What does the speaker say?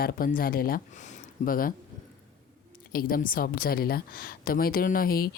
पण झालेला बघा, एकदम सॉफ्ट झालेला. तर मैत्रिणींनो, ही.